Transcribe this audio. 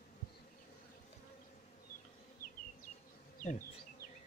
Evet.